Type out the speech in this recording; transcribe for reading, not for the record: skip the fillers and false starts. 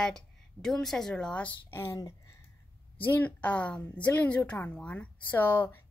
Doomscizor lost and Zillion Zeutron won. So.